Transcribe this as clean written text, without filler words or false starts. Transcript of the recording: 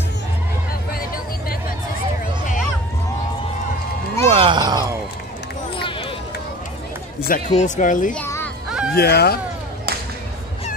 Oh, brother, don't lean back on sister, okay? Wow. Yeah. Is that cool, Scarly? Yeah. Yeah.